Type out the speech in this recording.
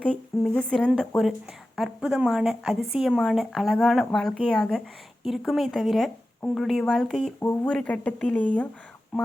மிக சிறந்த ஒரு அற்புதமான அதிசயமான அழகான வாழ்க்கையாக இருக்குமே தவிர, உங்களுடைய வாழ்க்கையில் ஒவ்வொரு கட்டத்திலேயும்.